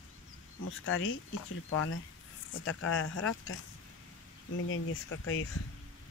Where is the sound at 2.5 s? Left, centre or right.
Left.